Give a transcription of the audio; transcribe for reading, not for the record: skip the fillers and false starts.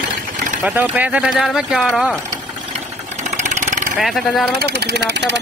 बताओ 65,000 में क्या रहा? 65,000 में तो कुछ भी ना आता।